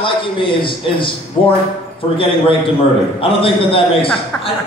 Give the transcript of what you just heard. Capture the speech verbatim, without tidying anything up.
Liking me is, is warrant for getting raped and murdered. I don't think that that makes...